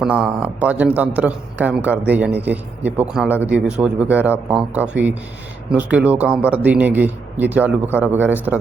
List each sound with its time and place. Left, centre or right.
0.0 s a man's voice: centre